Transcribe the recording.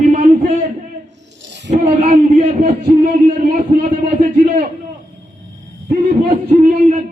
মানুষের স্লোগান দিয়ে পশ্চিমবঙ্গের মসনদে বসেছিল। তিনি পশ্চিমবঙ্গের।